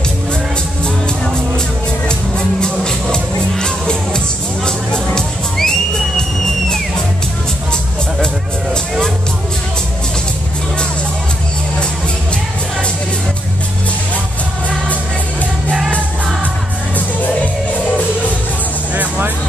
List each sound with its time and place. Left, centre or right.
0.8 s music: centre
18.9 s music: right